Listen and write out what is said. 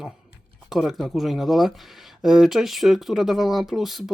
Korek na górze i na dole. Część, która dawała plus, bo